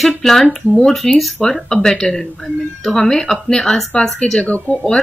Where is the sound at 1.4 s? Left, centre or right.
Centre; by 4.8 s left.